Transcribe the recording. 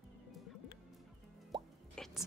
It's